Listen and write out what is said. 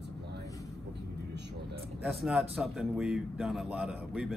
Line, what can you do to shore that up? That's not something we've done a lot of. We've been